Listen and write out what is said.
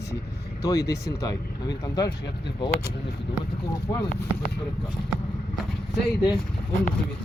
То йде Сінтай. А він там далі, я туди в болото вже не піду. Ось такого плану, тільки без передка. Це йде по грузовиці.